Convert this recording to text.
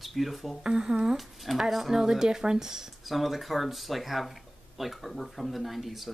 It's beautiful. And I don't know the difference. Some of the cards like have like artwork from the 90s, so.